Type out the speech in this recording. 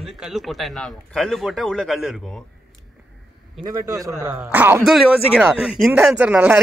கல்லு போட்டா என்ன ஆகும்? கல்லு போட்டா உள்ள கல்லு இருக்கும். இன்னோவேட்டிவா சொல்றா. அப்துல் யோசிக்கிறான், இந்த ஆன்சர் நல்லா.